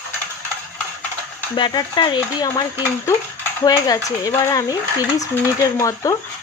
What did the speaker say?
ব্যাটারটা রেডি আমার কিন্তু হয়ে গেছে। এবারে আমি 30 মিনিটের মতো।